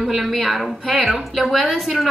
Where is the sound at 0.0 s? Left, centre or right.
Centre.